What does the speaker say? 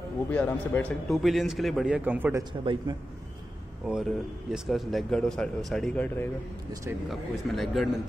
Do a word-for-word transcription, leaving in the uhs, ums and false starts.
वो भी आराम से बैठ सकते हैं। टू पिलियंस के लिए बढ़िया, कंफर्ट अच्छा है बाइक में। और ये इसका लेग गार्ड और साड़ी गार्ड रहेगा, इस टाइप का आपको इसमें लेग गार्ड मिलता है।